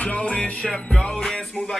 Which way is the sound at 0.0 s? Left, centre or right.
Left.